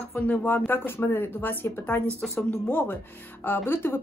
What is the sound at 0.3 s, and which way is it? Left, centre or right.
Speech, left.